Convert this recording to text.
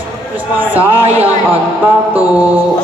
Sayang ang bato.